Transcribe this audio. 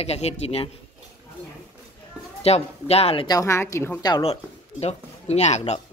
อยากเฮ็ดกินหยัง เจ้าย่าและเจ้าหากินของเจ้าโลด เด้อ ยากดอก